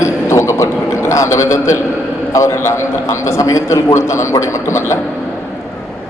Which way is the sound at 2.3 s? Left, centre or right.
Left.